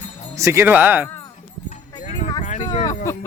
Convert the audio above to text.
ಸಿಕ್ಕಿದ್ವಾ?